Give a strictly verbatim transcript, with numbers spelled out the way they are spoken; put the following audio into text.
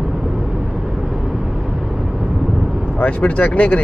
High speed check नहीं करी।